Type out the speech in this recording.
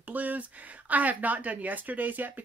Blues. I have not done yesterday's yet.